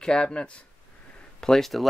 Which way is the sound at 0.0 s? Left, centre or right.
Centre.